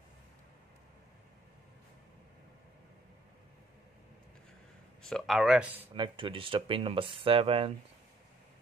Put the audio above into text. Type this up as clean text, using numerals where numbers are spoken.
So RS connect to digital pin number 7.